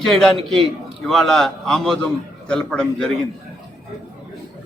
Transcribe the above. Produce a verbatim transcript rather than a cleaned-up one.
చేయడానికి ఇవాళ ఆమోదం తెలపడం జరిగింది.